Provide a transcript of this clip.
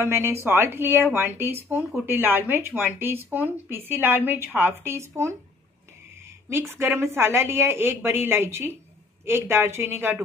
मैंने सॉल्ट लिया है 1 टीस्पून, कुटी लाल मिर्च 1 टीस्पून, पीसी लाल मिर्च half teaspoon, mix गरम मसाला लिया है 1 बड़ी इलायची, 1 दालचीनी का।